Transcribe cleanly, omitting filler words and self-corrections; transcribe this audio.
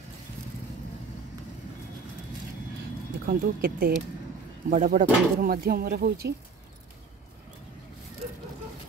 ଦେଖନ୍ତୁ କେତେ ବଡ଼ ବଡ଼ କୁନ୍ଦୁରୁ ମଧ୍ୟ ମୋର ହେଉଛି।